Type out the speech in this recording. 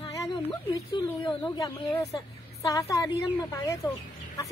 Aya no mo bisu lu yo no gya me sa sa sa di nam ma pa ge to.